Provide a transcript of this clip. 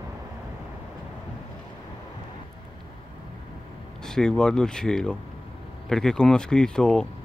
Se guardo il cielo, perché come ho scritto